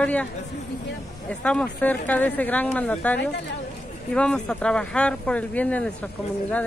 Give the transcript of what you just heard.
Estamos cerca de ese gran mandatario y vamos a trabajar por el bien de nuestra comunidad.